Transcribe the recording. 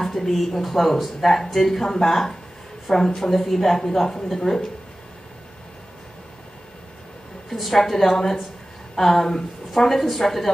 To be enclosed. That did come back from the feedback we got from the group. Constructed elements. From the constructed